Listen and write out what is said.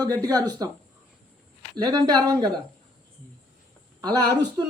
గట్టిగా అరుస్తాం, లేదంటే అరవం కదా. అలా అరుస్తున్న.